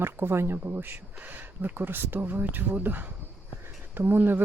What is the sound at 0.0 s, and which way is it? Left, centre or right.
Speech, right.